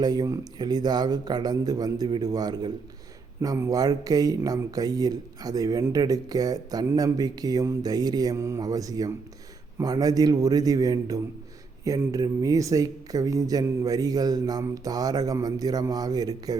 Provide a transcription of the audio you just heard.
எளிதாக கடந்து வந்துவிடுவார்கள். நம் வாழ்க்கை நம் கையில். அதை வென்றெடுக்க தன்னம்பிக்கையும் தைரியமும் அவசியம். மனதில் உறுதி வேண்டும் என்று மீசைக் கவிஞன் வரிகள் நம் தாரக மந்திரமாக இருக்க.